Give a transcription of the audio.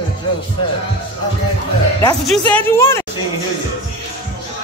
Joe Savage. I like that. That's what you said you wanted. She ain't here yet.